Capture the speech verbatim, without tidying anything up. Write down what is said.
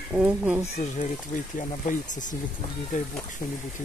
Угу. Слышь, говорит, выйти, она боится с ними, не дай бог, что-нибудь.